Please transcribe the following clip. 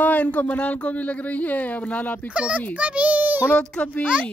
इनको मनाल को भी लग रही है, अब नाल आपी को भी, खुलोद को भी।